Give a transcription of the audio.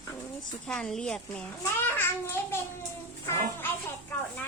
โอ้ยขี้ข้านเรียกแม่ แม่ทางนี้เป็นทาง iPad เก่านะ